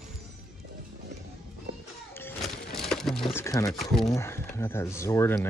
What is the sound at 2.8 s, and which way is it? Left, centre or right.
Crumpling, centre.